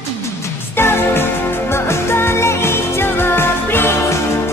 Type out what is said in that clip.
Stop もうこれ以上。 Please。